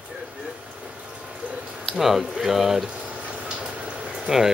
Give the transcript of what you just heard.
Oh, God. All right.